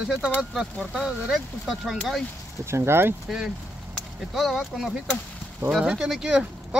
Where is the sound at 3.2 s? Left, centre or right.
Centre.